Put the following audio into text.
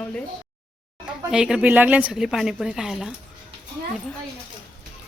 या इकडे बिल लागले ना सगळी पाणीपुरी खायला. हे बघ.